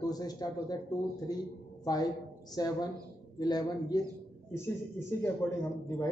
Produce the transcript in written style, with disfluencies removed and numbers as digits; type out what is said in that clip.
2 से स्टार्ट होता है, 2, 3, 5, 7, 11, ये इसी के अकॉर्डिंग हम डिवाइड।